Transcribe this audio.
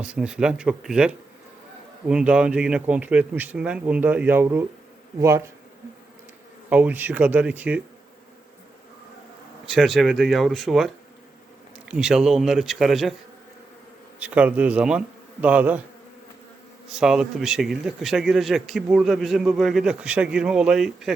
Falan çok güzel. Bunu daha önce yine kontrol etmiştim ben. Bunda yavru var. Avuç içi kadar iki çerçevede yavrusu var. İnşallah onları çıkaracak. Çıkardığı zaman daha da sağlıklı bir şekilde kışa girecek ki burada bizim bu bölgede kışa girme olayı pek